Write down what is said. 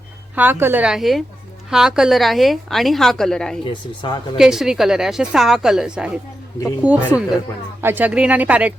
हा कलर आहे, हा कलर आहे आणि हा कलर आहे. केसरी, सहा कलर. केशरी कलर आहे. असे सहा कलर्स आहेत. खूप Green, parrot सुंदर. color पण आहे. अच्छा, ग्रीन आणि पॅरेट.